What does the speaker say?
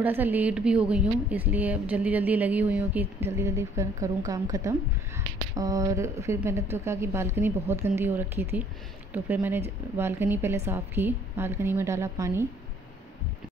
थोड़ा सा लेट भी हो गई हूँ, इसलिए अब जल्दी जल्दी लगी हुई हूँ कि जल्दी जल्दी करूँ काम ख़त्म। और फिर मैंने तो कहा कि बालकनी बहुत गंदी हो रखी थी, तो फिर मैंने बालकनी पहले साफ़ की, बालकनी में डाला पानी।